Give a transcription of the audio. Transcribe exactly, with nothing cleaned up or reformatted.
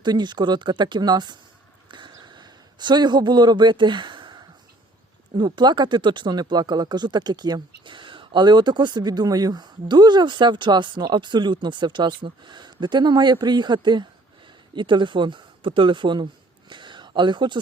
То ніч коротка, так і в нас. Що його було робити? Ну, плакати точно не плакала, кажу так, як є. Але отако собі думаю, дуже все вчасно, абсолютно все вчасно. Дитина має приїхати і телефон по телефону. Але хочу.